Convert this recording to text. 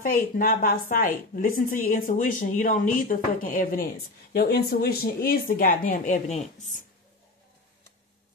Faith, not by sight. Listen to your intuition. You don't need the fucking evidence. Your intuition is the goddamn evidence.